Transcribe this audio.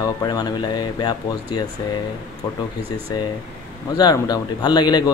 চাব পাৰে মানুহবিলাকে বেয়া পজ দি আছে, ফটো খিচিছে, মজা আৰু মোটামুটি ভাল লাগিলে গৈ।